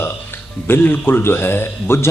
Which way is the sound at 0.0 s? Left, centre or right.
Left.